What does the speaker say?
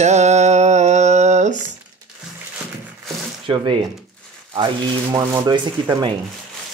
Deixa eu ver. Aí mandou esse aqui também.